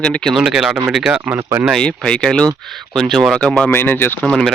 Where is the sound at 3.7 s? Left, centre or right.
Left.